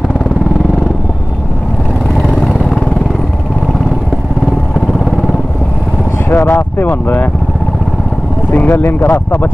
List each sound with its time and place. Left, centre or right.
2.2 s vehicle: centre
6.3 s a sound: left
8.5 s speech: left